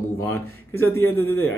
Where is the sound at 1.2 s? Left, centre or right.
Left.